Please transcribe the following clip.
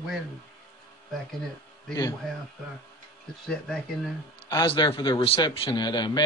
Wedding back in that big old house there that sat back in there. I was there for the reception at